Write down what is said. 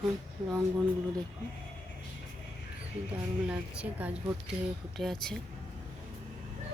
রঙ্গনগুলো দেখুন কি দারুণ লাগছে, গাছ ভর্তি হয়ে ফুটে আছে।